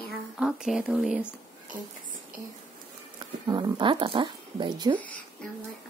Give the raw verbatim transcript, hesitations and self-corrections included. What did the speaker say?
Oke, tulis. X L. Nomor empat apa? Baju? Nomor.